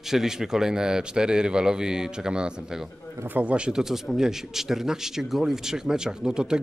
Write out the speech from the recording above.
Strzeliśmy kolejne 4 rywalowi i czekamy na następnego. Rafał, właśnie to, co wspomniałeś, 14 goli w 3 meczach, no to tego